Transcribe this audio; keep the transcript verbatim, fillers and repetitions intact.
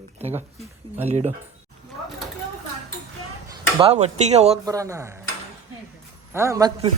ತಗೋ, ಅಲ್ಲಿಡು. ಬಾ, ಒಟ್ಟಿಗೆ ಹೋಗಿ ಬರೋಣ. ಹಾಂ, ಮತ್ತೆ.